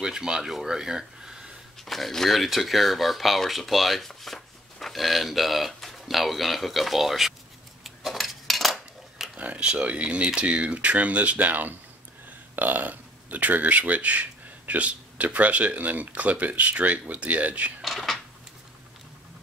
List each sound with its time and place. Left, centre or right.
0.0 s speech: centre
1.9 s speech: centre
7.8 s cutlery: centre
9.4 s speech: centre
17.8 s speech: centre